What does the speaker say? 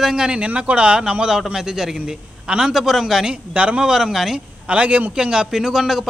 విధంగానే నిన్న కూడా నమోదవటం అయితే జరిగింది. అనంతపురం కానీ, ధర్మవరం కానీ, అలాగే ముఖ్యంగా పెనుగొండకు.